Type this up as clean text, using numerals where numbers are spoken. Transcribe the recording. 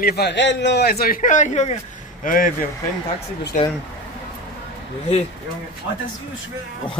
Lieferello. Also, ja, Junge. Hey, wir können ein Taxi bestellen. Hey, Junge. Oh, das ist übel schwer.